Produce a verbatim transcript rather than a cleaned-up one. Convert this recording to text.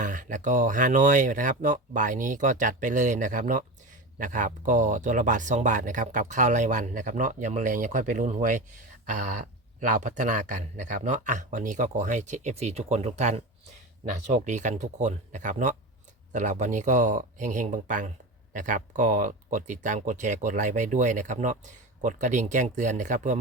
แล้วก็ฮานอยนะครับเนาะบ่ายนี้ก็จัดไปเลยนะครับเนาะ นะครับก็ตัวละบาท สอง บาทนะครับกับข้าวรายวันนะครับเนาะยามแมลงยังค่อยไปลุ้นหวยอ่าลาวพัฒนากันนะครับเนาะอ่ะวันนี้ก็ขอให้ FC ทุกคนทุกท่าน นะโชคดีกันทุกคนนะครับเนาะ สำหรับวันนี้ก็เฮงๆปังๆนะครับ ก็กดติดตามกดแชร์กดไลค์ไว้ด้วยนะครับเนาะกดกระดิ่งแจ้งเตือนนะครับเพื่อ